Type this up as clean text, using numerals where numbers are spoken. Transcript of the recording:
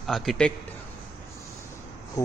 Architect.